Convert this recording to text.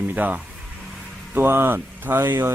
입니다. 또한 타이어.